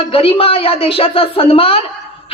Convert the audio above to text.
गरिमा, या देशाचा सन्मान.